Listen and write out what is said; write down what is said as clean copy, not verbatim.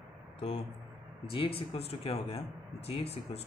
तो जी x equals to क्या हो गया, जी एक्स इक्वल्स।